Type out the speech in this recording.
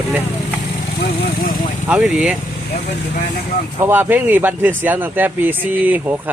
เนี่ย ห้วยห้วยห้วยห้วย เอาอีหลี แล้วเพิ่นสิว่านักร้อง เพราะว่าเพลงนี้บันทึกเสียงตั้งแต่ปี46ครับ